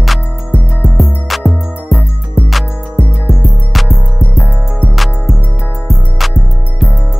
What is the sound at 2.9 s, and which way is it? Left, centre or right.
Music, right.